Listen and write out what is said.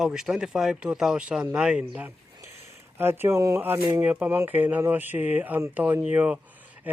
August 25, 2009. At yung aming pamangkin, ano, si Antonio.